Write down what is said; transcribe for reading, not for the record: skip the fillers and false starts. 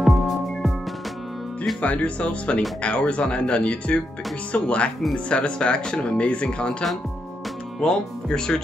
Do you find yourself spending hours on end on YouTube, but you're still lacking the satisfaction of amazing content? Well, your search